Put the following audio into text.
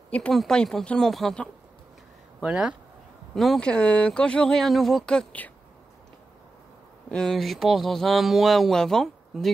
Ils pondent pas, ils pondent seulement au printemps. Voilà. Donc, quand j'aurai un nouveau coq, je pense dans un mois ou avant, dès